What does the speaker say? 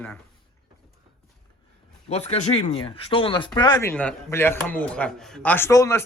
Вот скажи мне, что у нас правильно, бляха-муха, а что у нас